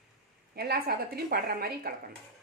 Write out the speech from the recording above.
எல்லா சாதத்துலேயும் படுற மாதிரி கலக்கணும்.